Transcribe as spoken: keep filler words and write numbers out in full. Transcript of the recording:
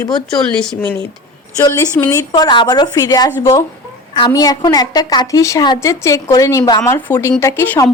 দিব চল্লিশ মিনিট। চল্লিশ মিনিট পর আবারও ফিরে আসব। আমি এখন একটা কাঠির সাহায্যে চেক করে নিব আমার ফুডিংটা কি।